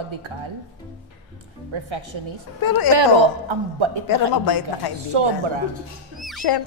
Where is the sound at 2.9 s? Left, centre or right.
Right.